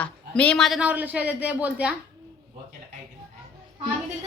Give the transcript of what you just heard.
मी माझ्या नवऱ्याला शिवाय देते, बोलते हा. बोक्याला काय दिलं? आम्ही.